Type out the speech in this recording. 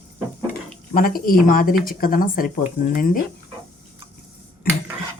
మనకి ఈ మాదిరి చిక్కదనం సరిపోతుందండి.